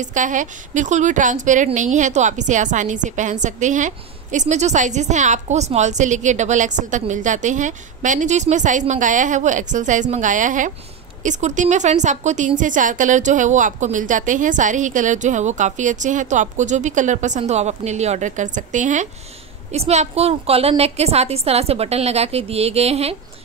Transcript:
इसका है, बिल्कुल भी ट्रांसपेरेंट नहीं है, तो आप इसे आसानी से पहन सकते हैं। इसमें जो साइजेस हैं आपको स्मॉल से लेके XXL तक मिल जाते हैं। मैंने जो इसमें साइज़ मंगाया है वो XL size मंगाया है। इस कुर्ती में फ्रेंड्स आपको 3 से 4 कलर जो है वो आपको मिल जाते हैं। सारे ही कलर जो है वो काफ़ी अच्छे हैं, तो आपको जो भी कलर पसंद हो आप अपने लिए ऑर्डर कर सकते हैं। इसमें आपको कॉलर नेक के साथ इस तरह से बटन लगा के दिए गए हैं।